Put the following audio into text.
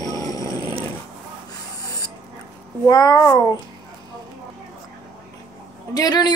Wow. Didn't.